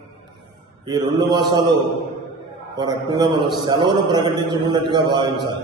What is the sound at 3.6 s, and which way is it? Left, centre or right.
A man's voice, centre.